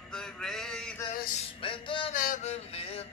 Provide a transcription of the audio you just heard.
The greatest man that ever lived.